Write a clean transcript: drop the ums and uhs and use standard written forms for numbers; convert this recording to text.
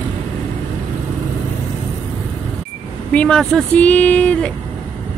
Prima sosil.